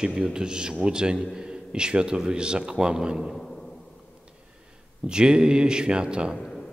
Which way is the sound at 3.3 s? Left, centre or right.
Centre.